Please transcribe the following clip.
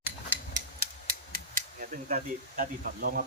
เนี่ย ซึ่งถ้าที่ทดลองว่า